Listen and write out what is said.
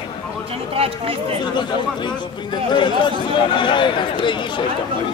Ce nu tragi, Cristi? Prinde 3 ieși ăștia.